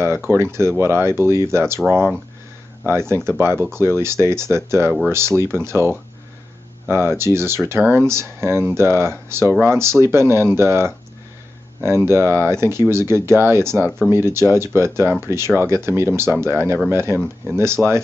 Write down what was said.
According to what I believe, that's wrong. I think the Bible clearly states that we're asleep until Jesus returns. And so Ron's sleeping, and I think he was a good guy. It's not for me to judge, but I'm pretty sure I'll get to meet him someday. I never met him in this life.